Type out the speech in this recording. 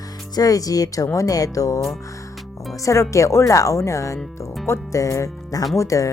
저희 집 정원에도 새롭게 올라오는 또 꽃들, 나무들.